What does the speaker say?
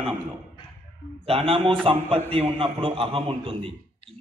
ధనము సంపత్తి ఉన్నప్పుడు అహం ఉంటుంది.